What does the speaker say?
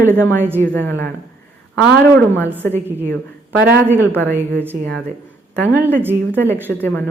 ലളിതമായ ജീവിതങ്ങളാണ്. ആരോടും മത്സരിക്കുകയോ പരാതികൾ പറയുകയോ ചെയ്യാതെ തങ്ങളുടെ ജീവിത ലക്ഷ്യത്തെ.